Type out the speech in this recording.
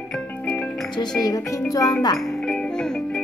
这是一个拼装的。嗯。